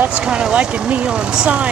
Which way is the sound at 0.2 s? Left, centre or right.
Centre.